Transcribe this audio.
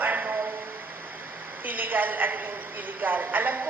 Anong illegal at illegal. Alam ko.